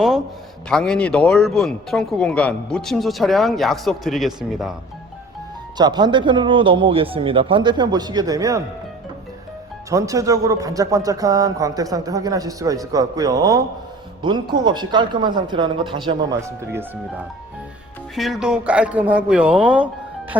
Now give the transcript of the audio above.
당연히 넓은 트렁크 공간, 무침수 차량 약속드리겠습니다. 자, 반대편으로 넘어오겠습니다. 반대편 보시게 되면 전체적으로 반짝반짝한 광택 상태 확인하실 수가 있을 것 같고요. 문콕 없이 깔끔한 상태라는 거 다시 한번 말씀드리겠습니다. 휠도 깔끔하고요.